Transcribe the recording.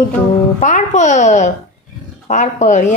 Purple. Purple.